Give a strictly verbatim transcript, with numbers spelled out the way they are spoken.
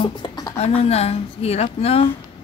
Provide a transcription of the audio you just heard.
Ano na, hirap na.